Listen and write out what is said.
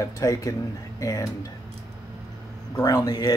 I've taken and ground the